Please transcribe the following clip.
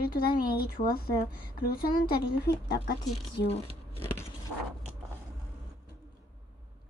도다미에게 주었어요. 그리고 1,000원짜리를 휙 낚아챘지요.